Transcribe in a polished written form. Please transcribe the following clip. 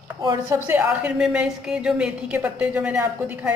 और सबसे आखिर में मैं इसके जो मेथी के पत्ते जो मैंने आपको दिखाए।